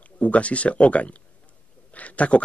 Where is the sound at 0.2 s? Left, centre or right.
Left.